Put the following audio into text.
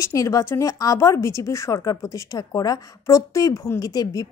নির্বাচনে আবার বিজেপির সরকার প্রতিষ্ঠা করা প্রত্যয়ী ভঙ্গিতে।